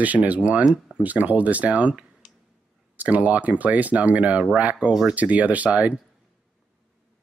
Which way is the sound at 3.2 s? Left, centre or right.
Right.